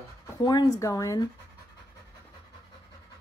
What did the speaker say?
Horns going.